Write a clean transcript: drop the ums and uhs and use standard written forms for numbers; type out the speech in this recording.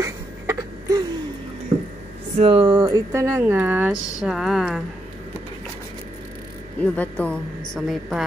So, ito na nga siya. Ano ba to? So, may pa.